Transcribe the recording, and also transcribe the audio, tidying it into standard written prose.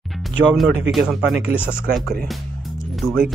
Job notification पाने के लिए सब्सक्राइब करें। दुबई।